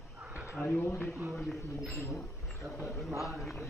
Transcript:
Hari Om Vishnu Vishnu Vishnu.